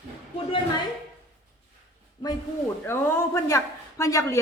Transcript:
พูดด้วยไหม ไม่พูด โอ้เพิ่นอยากเรียน